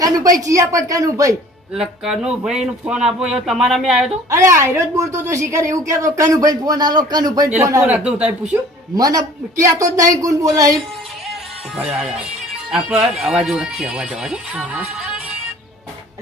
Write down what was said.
કનુભાઈ ચિયા પણ કનુભાઈ. એટલે કનુભાઈ નો ફોન આપો એ તમારા મેં આવ્યો તો. અરે આયરો જ બોલતો તો શિખર, એવું કહેતો કનુભાઈ ફોન આલો, કનુભાઈ ફોન આલો. એટલે કોણ હતું તમે પૂછ્યું? મને કહેતો જ નહીં કોણ બોલાય. આપણે અવાજ રાખીએ, અવાજ અવાજ. હા.